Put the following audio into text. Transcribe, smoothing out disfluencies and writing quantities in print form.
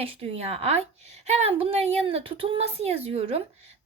Dünya, Ay. Hemen bunların yanına tutulması yazıyorum.